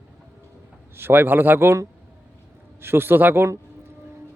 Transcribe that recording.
সবাই ভালো থাকুন, সুস্থ থাকুন।